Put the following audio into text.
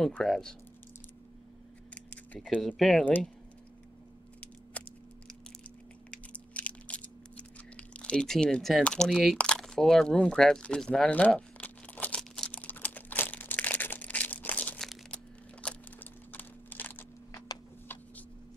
Crabs. Because apparently 18 and 10, 28 full art Ruin Crabs is not enough.